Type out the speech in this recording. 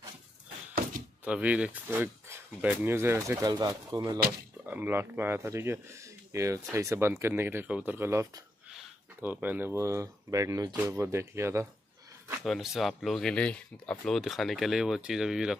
तो अभी देखते एक बैड न्यूज़ है। वैसे कल रात को मैं लॉफ्ट में आया था, ठीक है, ये सही से बंद करने के लिए कबूतर का लॉफ्ट, तो मैंने वो बैड न्यूज़ जो है वो देख लिया था। तो मैंने उसे आप लोगों के लिए, आप लोगों को दिखाने के लिए वो चीज़ अभी भी रख।